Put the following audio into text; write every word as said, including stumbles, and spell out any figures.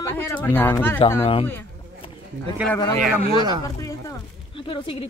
No, no escuchamos nada. Es que la verdad era muda. Pero sí.